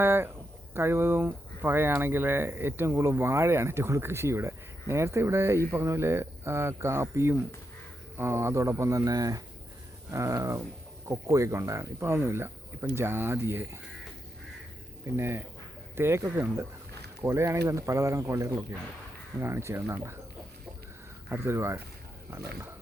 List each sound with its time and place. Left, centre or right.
0.0 s speech: right
15.0 s speech: right
21.2 s speech: right